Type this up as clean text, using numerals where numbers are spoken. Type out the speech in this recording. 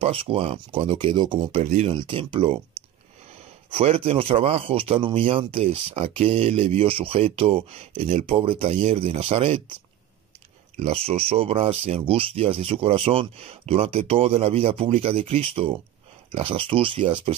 Pascua, cuando quedó como perdido en el templo. Fuerte en los trabajos tan humillantes a que le vio sujeto en el pobre taller de Nazaret. Las zozobras y angustias de su corazón durante toda la vida pública de Cristo, las astucias.